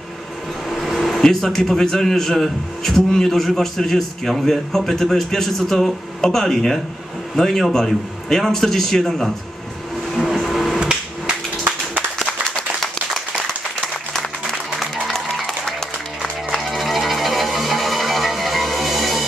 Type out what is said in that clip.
Jest takie powiedzenie, że ćpun nie dożywa 40. Ja mówię, chopie, ty będziesz pierwszy, co to obali, nie? No i nie obalił. A ja mam 41 lat.